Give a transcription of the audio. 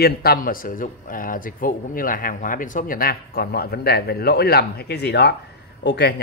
Yên tâm mà sử dụng dịch vụ cũng như là hàng hóa bên shop Nhật Nam. Còn mọi vấn đề về lỗi lầm hay cái gì đó, ok.